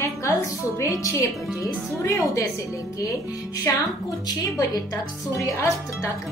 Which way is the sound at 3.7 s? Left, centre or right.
Left.